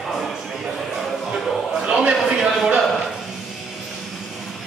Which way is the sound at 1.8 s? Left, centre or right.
Centre.